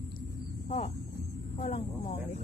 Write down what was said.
พ่อลองมองดิ